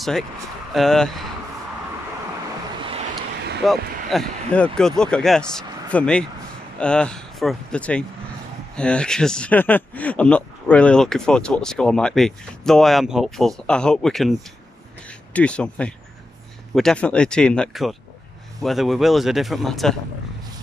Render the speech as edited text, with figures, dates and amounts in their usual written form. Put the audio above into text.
Sake. Well, good luck, I guess, for me, for the team, because I'm not really looking forward to what the score might be, though I am hopeful. I hope we can do something. We're definitely a team that could. Whether we will is a different matter.